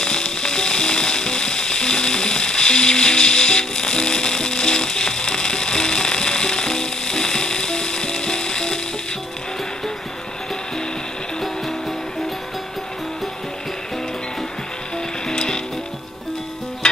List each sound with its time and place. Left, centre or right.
0.0 s music: left
15.2 s music: left
16.8 s music: left